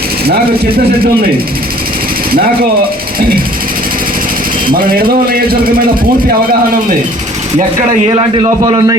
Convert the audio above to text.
నాకు చిత్తశుద్ధి ఉంది. నాకు మన నిడదవోలు నియోజకవర్గం మీద పూర్తి అవగాహన ఉంది. ఎక్కడ ఎలాంటి లోపాలు ఉన్నాయి,